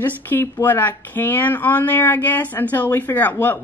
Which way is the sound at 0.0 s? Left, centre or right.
Left.